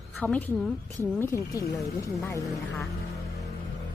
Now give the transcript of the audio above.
เขาไม่ทิ้งกิ่งเลย ไม่ทิ้งใบเลยนะคะ